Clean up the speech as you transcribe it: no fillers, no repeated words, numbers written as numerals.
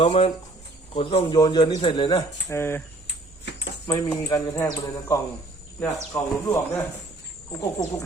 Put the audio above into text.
มาขนส่งโยนเยินนี่เสร็จเลยนะ เออ ไม่มีการกระแทกไปเลยนะกล่องเนี่ยกล่องหลวมๆเนี่ยกุ๊กกุ๊กกุ๊กกุ๊ก